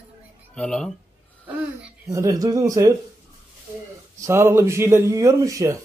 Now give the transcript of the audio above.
Hala. Nereye duydun Seyir? Sağlıklı bir şeyler yiyormuş ya.